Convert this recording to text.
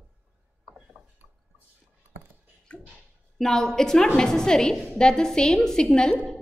Now, it's not necessary that the same signal